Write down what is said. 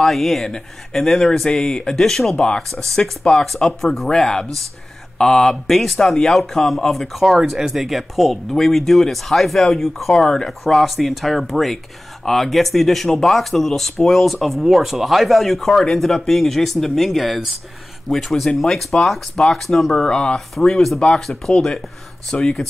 Buy in, and then there is a additional box, a sixth box up for grabs, based on the outcome of the cards as they get pulled. The way we do it is high value card across the entire break gets the additional box, the little Spoils of War. So the high value card ended up being a Jasson Dominguez, which was in Mike's box. Box number 3 was the box that pulled it. So you could